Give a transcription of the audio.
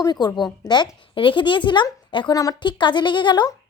করব। দেখ, রেখে দিয়েছিলাম, এখন আমার ঠিক কাজে লেগে গেল।